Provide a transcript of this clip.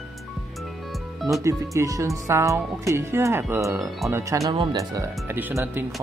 Notification sound. Okay, here have a, on a ChinaROM there's an additional thing